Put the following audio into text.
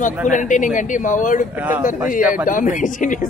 Cool entertaining అంటే మా వాడు డామినేషన్.